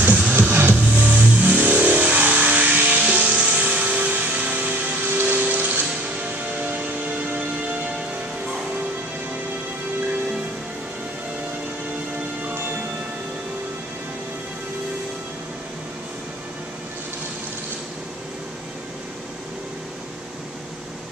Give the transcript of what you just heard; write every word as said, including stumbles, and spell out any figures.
(no speech)